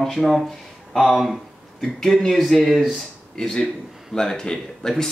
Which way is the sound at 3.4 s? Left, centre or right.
Centre.